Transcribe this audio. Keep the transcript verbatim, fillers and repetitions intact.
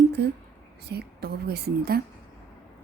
핑크색 넣어보겠습니다.